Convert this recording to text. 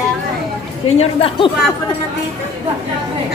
Senior daw. Gwapo naman dito.